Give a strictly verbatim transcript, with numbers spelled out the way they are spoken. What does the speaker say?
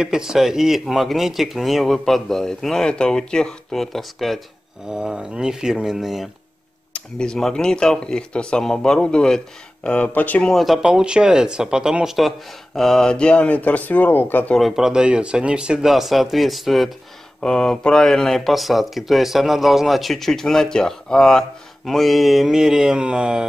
Крепится и магнитик не выпадает. Но это у тех, кто, так сказать, не фирменные, без магнитов, и кто сам оборудует. Почему это получается? Потому что диаметр сверл, который продается, не всегда соответствует правильной посадке. То есть она должна чуть-чуть в натяг. А мы меряем.